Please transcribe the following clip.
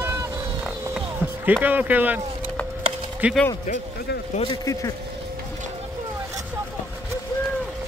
Keep going, Caroline. Keep going. Go, go, go. Go with your teacher.